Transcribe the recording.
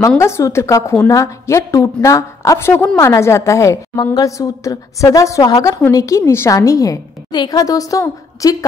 मंगलसूत्र का खोना या टूटना अपशगुन माना जाता है। मंगलसूत्र सदा सुहागन होने की निशानी है। देखा दोस्तों, जी।